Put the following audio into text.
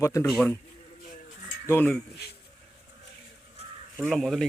பத்துன்னு இருக்கு பாருங்க. இதோ ஒன்று இருக்குது. ஃபுல்லாக முதல்ல.